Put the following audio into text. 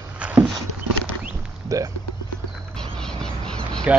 There.